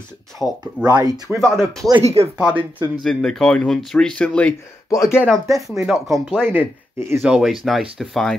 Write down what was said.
Top right. We've had a plague of Paddingtons in the coin hunts recently, but again, I'm definitely not complaining. It is always nice to find.